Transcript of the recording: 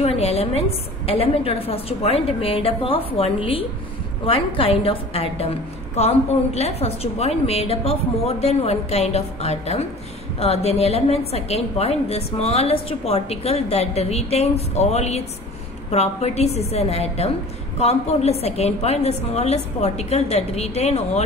One elements, எலமெண்டோட first point, made up of only one kind of atom. காம்பவுண்ட்ல first point, made up of more than one kind of atom. Then element second point, the smallest particle that retains all its properties is an atom. Compoundல second point, the smallest particle that retain all